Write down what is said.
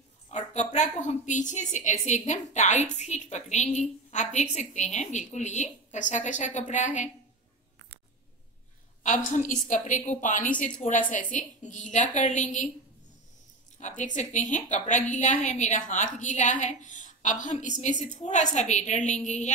और कपड़ा को हम पीछे से ऐसे एकदम टाइट फिट पकड़ेंगे। आप देख सकते हैं बिल्कुल ये कसा कसा कपड़ा है। अब हम इस कपड़े को पानी से थोड़ा सा ऐसे गीला कर लेंगे। आप देख सकते हैं कपड़ा गीला है, मेरा हाथ गीला है। अब हम इसमें से थोड़ा सा बेटर लेंगे।